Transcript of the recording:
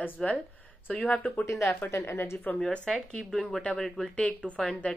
as well. So you have to put in the effort and energy from your side. Keep doing whatever it will take to find that.